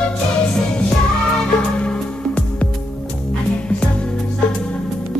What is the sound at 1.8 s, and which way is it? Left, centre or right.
Music, left.